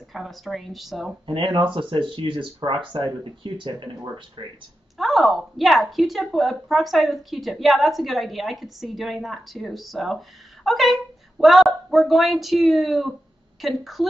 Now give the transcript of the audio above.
Kind of strange. So. And Ann also says she uses peroxide with a Q-tip and it works great. Oh, yeah, Q-tip, peroxide with Q-tip. Yeah, that's a good idea. I could see doing that too. So, okay, well, we're going to conclude.